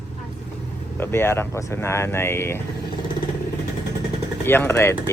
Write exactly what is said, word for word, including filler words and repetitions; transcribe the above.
Babayaran ko sa nanay. Yung red.